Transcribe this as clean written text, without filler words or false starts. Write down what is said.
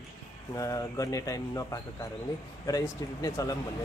गर्ने टाइम नपाएको कारणले एउटा इन्स्टिट्युट नै चलाऊँ भन्ने।